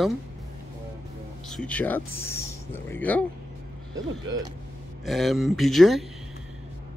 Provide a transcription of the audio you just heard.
Sweet shots. There we go. They look good. MPJ.